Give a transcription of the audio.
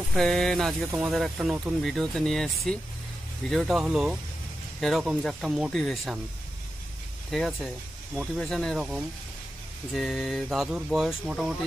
Friend, আজকে তোমাদের একটা নতুন ভিডিওতে নিয়ে এসেছি। ভিডিওটা হলো এরকম যে একটা মোটিভেশান, ঠিক আছে? মোটিভেশান এরকম যে দাদুর বয়স মোটামুটি।